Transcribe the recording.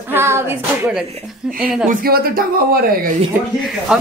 हाँ, अब इसको ऊपर रख दो। उसके बाद तो टंगा हुआ रहेगा ये।